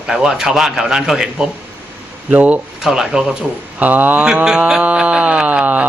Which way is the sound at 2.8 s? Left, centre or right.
Centre.